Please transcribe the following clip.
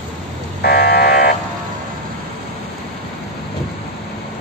(no speech)